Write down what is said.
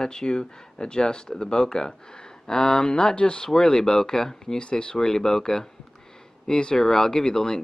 Let you adjust the bokeh. Not just swirly bokeh. Can you say swirly bokeh? These are, I'll give you the link.